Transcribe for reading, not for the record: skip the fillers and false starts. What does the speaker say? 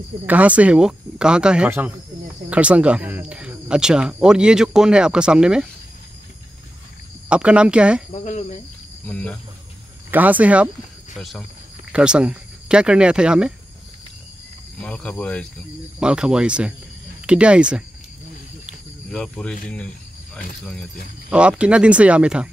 कहाँ से है वो? कहाँ का है? खरसंग। खरसंग का। अच्छा, और ये जो कौन है आपका सामने में? आपका नाम क्या है? मुन्ना। कहाँ से है आप? खरसंग। खरसंग। क्या करने आया था यहाँ में? মাল খাব আহিছিলোঁ। মাল খাব আহিছে। কেতিয়া আহিছে? যোৱা পৰহি দিন আহিছিলোঁ ইয়াতে। और आप कितना दिन से यहाँ में था?